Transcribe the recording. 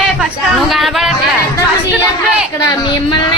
నువ్వు కనపడట్లా. ఇక్కడ మిమ్మల్ని.